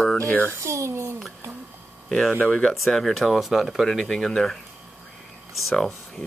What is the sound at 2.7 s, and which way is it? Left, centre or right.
Speech, centre.